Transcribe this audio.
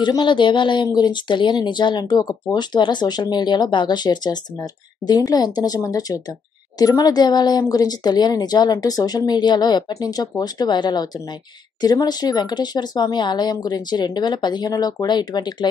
తిరుమల దేవాలయం గురించి తెలియని నిజాలంటూ ఒక పోస్ట్ ద్వారా సోషల్ మీడియాలో బాగా షేర్ చేస్తున్నారు. దీంట్లో ఎంత నిజముందో చూద్దాం. తిరుమల దేవాలయం గురించి తెలియని నిజాలంటూ సోషల్ మీడియాలో ఎప్పటినుంచో పోస్టులు వైరల్ అవుతున్నాయి. తిరుమల శ్రీ వెంకటేశ్వర స్వామి ఆలయం గురించి 2015లో కూడా ఇటువంటి